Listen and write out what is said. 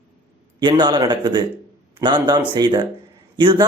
என்னால் நடக்குது, நான் தான் செய்தேன். இதுதான்.